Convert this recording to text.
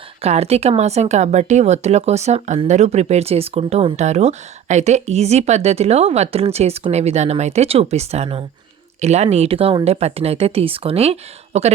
కార్తీక మాసం కాబట్టి ఒత్తుల కోసం అందరూ ప్రిపేర్ చేసుకుంటూ ఉంటారు. అయితే ఈజీ పద్ధతిలో వత్తులను చేసుకునే విధానం అయితే చూపిస్తాను. ఇలా నీట్గా ఉండే పత్తినైతే తీసుకొని ఒక